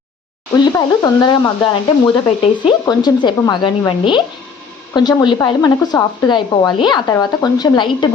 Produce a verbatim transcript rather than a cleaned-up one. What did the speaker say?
ఉల్లిపాయలు తొందరగా మగ్గాలంటే మూత పెట్టేసి కొంచెం సేపు మగ్గనివ్వండి. కొంచెం ఉల్లిపాయలు మనకు సాఫ్ట్గా అయిపోవాలి. ఆ తర్వాత కొంచెం లైట్.